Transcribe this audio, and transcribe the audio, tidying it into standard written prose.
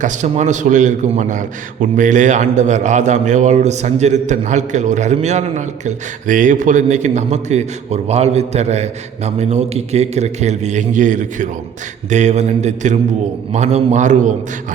கஷ்டமான சூழல் இருக்குமானால் உண்மையிலே ஆண்டவர் ஆதாம் ஏவாளோடு சஞ்சரித்த நாட்கள் ஒரு அருமையான நாட்கள். அதே போல் இன்றைக்கி நமக்கு ஒரு வாழ்வை தர நம்மை நோக்கி கேட்கிற கேள்வி, எங்கே இருக்கிறோம்? தேவன் என்று திரும்புவோம், மனம் மாறுவோம்.